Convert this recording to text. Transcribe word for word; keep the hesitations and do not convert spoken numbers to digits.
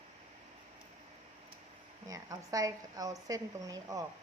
เนี่ยเอาไส้เอาเส้นตรงนี้ออก